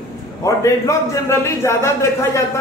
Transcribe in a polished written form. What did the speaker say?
और deadlock generally ज्यादा देखा जाता।